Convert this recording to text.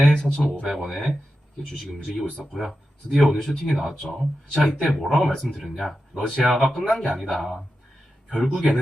4,500원에 주식이 움직이고 있었고요. 드디어 오늘 슈팅이 나왔죠. 제가 이때 뭐라고 말씀드렸냐? 러시아가 끝난 게 아니다. 결국에는.